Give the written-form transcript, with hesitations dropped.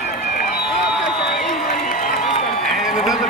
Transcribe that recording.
And another.